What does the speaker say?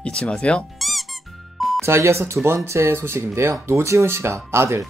잊지 마세요. 자, 이어서 두 번째 소식인데요. 노지훈 씨가 아들